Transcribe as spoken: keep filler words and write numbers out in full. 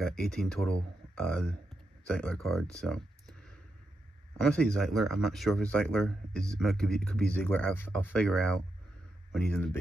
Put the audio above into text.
Got eighteen total uh, Zeitler cards, so I'm gonna say Zeitler. I'm not sure if it's Zeitler. Is it could be, it could be Ziegler. I'll, I'll figure out when he's in the big.